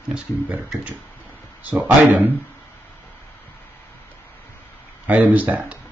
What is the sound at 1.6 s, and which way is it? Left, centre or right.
Speech, centre.